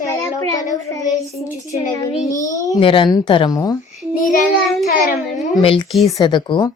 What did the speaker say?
లోపల ప్రవేశించుచున్నవి. నిరంతరము నిరంతరము మెల్కీసెదెకు.